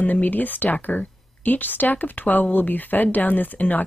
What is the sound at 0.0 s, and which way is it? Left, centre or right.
Speech, left.